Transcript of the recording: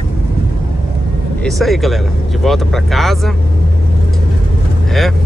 É isso aí, galera. De volta pra casa. É.